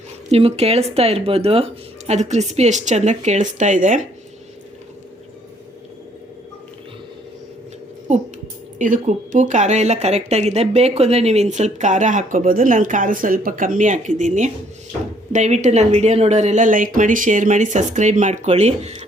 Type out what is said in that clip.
ನಿಮಗೆ ಕೇಳಿಸ್ತಾ ಇರ್ಬೋದು, ಅದು ಕ್ರಿಸ್ಪಿ ಎಷ್ಟು ಚೆಂದಾಗಿ ಕೇಳಿಸ್ತಾ ಇದೆ. ಇದಕ್ಕೆ ಉಪ್ಪು ಖಾರ ಎಲ್ಲ ಕರೆಕ್ಟಾಗಿದೆ. ಬೇಕು ಅಂದರೆ ನೀವು ಇನ್ನು ಸ್ವಲ್ಪ ಖಾರ ಹಾಕ್ಕೋಬೋದು. ನಾನು ಖಾರ ಸ್ವಲ್ಪ ಕಮ್ಮಿ ಹಾಕಿದ್ದೀನಿ. ದಯವಿಟ್ಟು ನನ್ನ ವಿಡಿಯೋ ನೋಡೋರೆಲ್ಲ ಲೈಕ್ ಮಾಡಿ, ಶೇರ್ ಮಾಡಿ, ಸಬ್ಸ್ಕ್ರೈಬ್ ಮಾಡ್ಕೊಳ್ಳಿ.